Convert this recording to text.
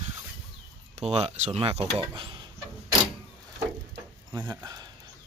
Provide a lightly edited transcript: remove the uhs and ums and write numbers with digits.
เพราะว่าส่วนมากเขาก็ นะฮะ